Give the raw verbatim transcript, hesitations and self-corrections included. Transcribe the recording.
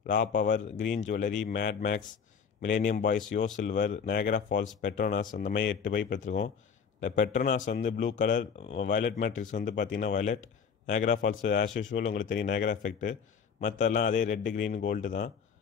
Raw Power, Green Jewellery, Mad Max, Millennium Boys, Yo Silver, Niagara Falls, Petronas, அந்த மாதிரி எட்டு pipe எடுத்துருக்கோம். இந்த பெட்ரோனாஸ் வந்து blue colour, violet matrix வந்து பார்த்தீங்கன்னா violet, Niagara Falls as usual உங்களுக்கு தெரியும் நயாகரா எஃபெக்ட்டு. மற்றெல்லாம் அதே red, green, gold தான்.